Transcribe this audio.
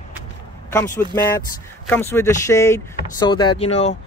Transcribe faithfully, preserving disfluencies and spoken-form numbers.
Comes with mats, comes with the shade so that, you know,